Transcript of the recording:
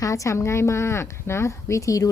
คะชำง่ายมากนะ วิธีดู